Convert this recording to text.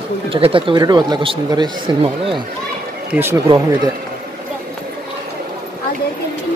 జగదేక వీరుడు అతిలోక సుందరి సినిమాలో తీసిన గృహం ఇదే.